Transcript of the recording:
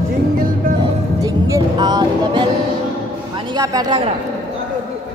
Jingle all the bell. మనీగా పెట్టరా.